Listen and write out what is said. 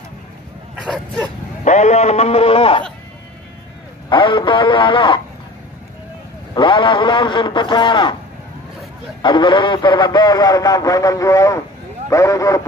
پهلوان مڱريو ۽ پهلوان لالا غلام حسين پٺاڻ. اڄ وڏيري طرفان 2000 انعام فائنل جو آهي. پهريون جوڙ.